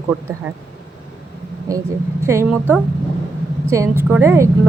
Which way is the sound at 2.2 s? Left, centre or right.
Centre.